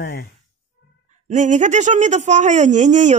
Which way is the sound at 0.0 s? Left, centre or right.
Left.